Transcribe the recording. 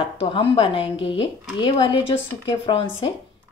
तो हम बनाएंगे ये वाले जो सूखे प्रॉन्स है।